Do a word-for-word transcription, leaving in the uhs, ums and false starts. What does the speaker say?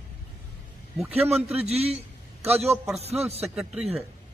मुख्यमंत्री जी का जो पर्सनल सेक्रेटरी है।